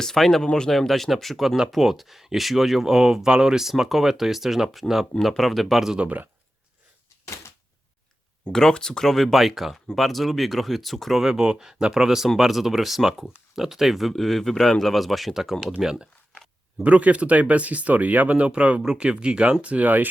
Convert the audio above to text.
Jest fajna, bo można ją dać na przykład na płot. Jeśli chodzi o walory smakowe, to jest też naprawdę bardzo dobra. Groch cukrowy Bajka. Bardzo lubię grochy cukrowe, bo naprawdę są bardzo dobre w smaku. No tutaj wybrałem dla Was właśnie taką odmianę. Brukiew tutaj bez historii. Ja będę uprawiał brukiew gigant, a jeśli